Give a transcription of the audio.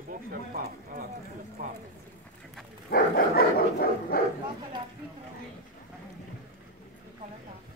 Boxer, pam, ăla cu pam. Spatele arbitrului Nicoleta.